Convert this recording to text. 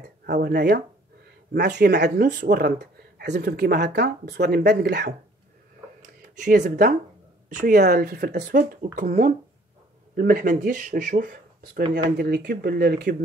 ها هو هنايا مع شوية معدنوس والرند، حزمتهم كيما هكا بس من بعد نقلعهم. شوية زبدة، شوية الفلفل الأسود والكمون، الملح ما نديرش نشوف parce que راني غندير les cubes.